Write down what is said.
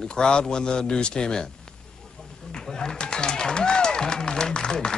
Crowd when the news came in.